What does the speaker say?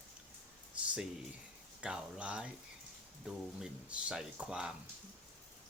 4. กล่าวร้าย ดูหมิ่นใส่ความ